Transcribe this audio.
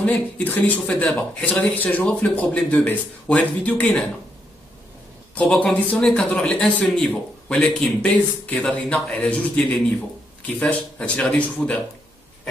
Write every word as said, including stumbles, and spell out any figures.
يدخل يشوفها دابا حيت غادي يحتاجوها في le problème de Bayes، وهذا الفيديو كاين هنا. Proba conditionnelle كنهضروا على un seul niveau، ولكن Bayes كيهضر لينا على جوج ديال les niveaux. كيفاش؟ هادشي اللي غادي نشوفو دابا.